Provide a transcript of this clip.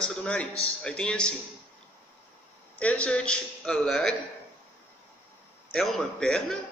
Do nariz. Aí tem assim: Is it a leg? É uma perna?